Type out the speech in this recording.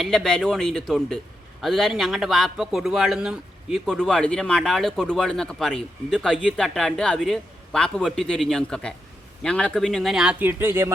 നല്ല ബലമാണ് ഇതിന്റെ തൊണ്ട്. അത് കാരണം ഞങ്ങളുടെ വാപ്പ കൊടുവാളെന്നും ഈ കൊടുവാൾ, ഇതിനെ മടാള് കൊടുവാളെന്നൊക്കെ പറയും. ഇത് കയ്യിൽ തട്ടാണ്ട് അവർ വാപ്പ വെട്ടിത്തരും ഞങ്ങൾക്കൊക്കെ. ഞങ്ങളൊക്കെ പിന്നെ ഇങ്ങനെ ആക്കിയിട്ട് ഇതേ.